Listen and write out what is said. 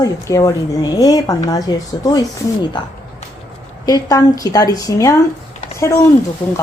6개월 이내에 만나실 수도 있습니다. 일단 기다리시면 새로운 누군가.